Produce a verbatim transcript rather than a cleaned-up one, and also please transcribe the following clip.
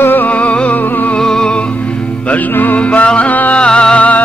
بەژن و باڵا.